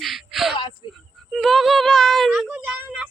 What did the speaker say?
ভগবান।